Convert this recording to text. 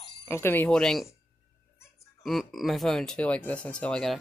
I'm just gonna be holding my phone too like this until I get a